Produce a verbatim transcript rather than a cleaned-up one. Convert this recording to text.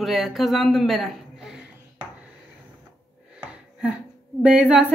Buraya. Kazandım Beren. Heh. Beyza.